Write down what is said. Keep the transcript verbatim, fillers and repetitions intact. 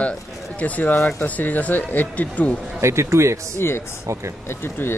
কেসিওর আর একটা সিরিজ আছে eighty two eighty two X E X. Okay. Eighty two.